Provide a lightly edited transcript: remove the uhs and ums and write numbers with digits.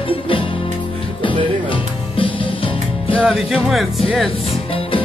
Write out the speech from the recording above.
Το περίμενα. Έλα, δικέ μου, έτσι, έτσι.